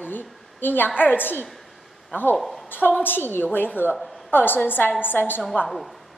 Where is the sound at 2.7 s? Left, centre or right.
Left.